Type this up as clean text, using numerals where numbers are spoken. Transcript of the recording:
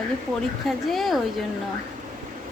যে পরীক্ষা যে, ওই জন্য।